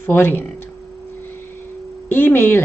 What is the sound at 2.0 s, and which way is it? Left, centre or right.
Speech, left.